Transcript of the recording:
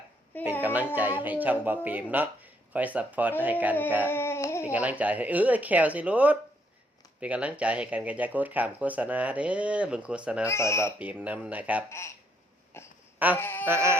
เป็นกำลังใจให้ช่องบ่าวเปรมเนาะ คอยซัพพอร์ตให้กันก็เป็นกำลังใจให้ แข้วสิหลุด เป็นกำลังใจให้กันก็อย่ากดข้ามโฆษณาเด้อ เบิ่งโฆษณาซอยบ่าวเปรมนำนะครับ เอา